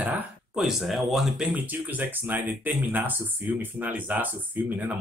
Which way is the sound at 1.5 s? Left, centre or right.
Right.